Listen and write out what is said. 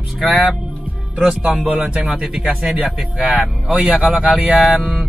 Subscribe, terus tombol lonceng notifikasinya diaktifkan. Oh iya, kalau kalian